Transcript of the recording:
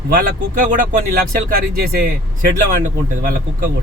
వాళ్ళ కుక్క కూడా కొన్ని లక్షలు ఖరీదు చేసే షెడ్ల వండుకుంటుంది వాళ్ళ కుక్క కూడా.